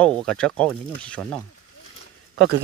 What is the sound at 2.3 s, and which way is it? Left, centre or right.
Speech, right.